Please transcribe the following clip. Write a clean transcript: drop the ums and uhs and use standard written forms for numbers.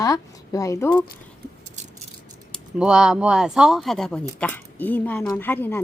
이 아이도 모아서 하다 보니까 2만원 할인한.